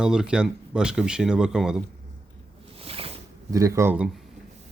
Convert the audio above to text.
Alırken başka bir şeyine bakamadım. Direkt aldım.